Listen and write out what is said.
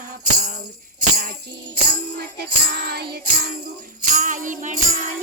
पाऊस, त्याची गंमत काय सांगू. आई म्हणाली.